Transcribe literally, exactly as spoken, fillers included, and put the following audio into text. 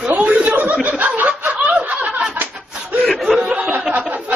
Oh,